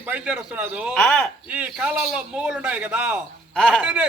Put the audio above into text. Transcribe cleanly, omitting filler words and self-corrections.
బయలుదేరుస్తున్నదు. ఈ కాలాల్లో మువ్వలు ఉన్నాయి కదా, వెంటనే.